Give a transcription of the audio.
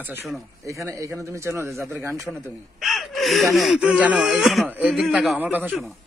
আচ্ছা শোনো, এখানে এখানে তুমি চেনো যে যাদের গান শোনো তুমি জানো, এই শোনো, এইদিকে তাকাও, আমার কথা শোনো।